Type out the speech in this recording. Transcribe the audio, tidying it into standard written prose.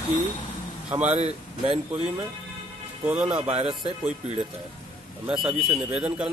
कि हमारे मैनपुरी में कोरोना वायरस से कोई पीड़ित है। मैं सभी से निवेदन करना।